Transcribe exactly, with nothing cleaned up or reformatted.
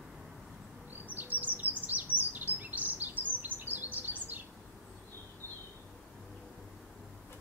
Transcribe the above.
(no speech)